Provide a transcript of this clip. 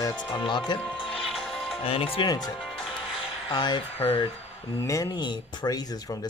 Let's unlock it and experience it. I've heard many praises from this.